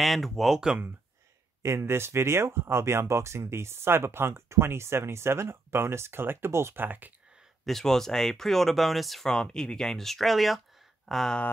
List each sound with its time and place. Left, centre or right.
0.0 s speech: centre
1.6 s speech: right
1.9 s speech: right
6.8 s speech: right
7.6 s speech: centre